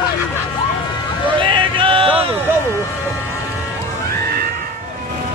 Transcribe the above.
Double, double.